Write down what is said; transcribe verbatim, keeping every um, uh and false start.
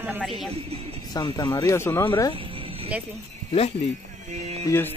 Santa María. Santa María, ¿su nombre? Leslie. Leslie. ¿Y